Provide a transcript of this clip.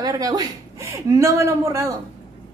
Verga, güey. No me lo han borrado.